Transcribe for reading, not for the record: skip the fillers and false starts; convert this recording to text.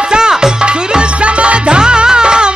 सुर समझाऊं।